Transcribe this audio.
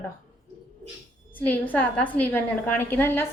Sleeve സാധാ sleeve തന്നെയാണ് കാണിക്കുന്ന. എല്ലാ.